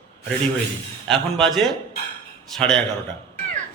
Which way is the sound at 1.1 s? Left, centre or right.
Centre.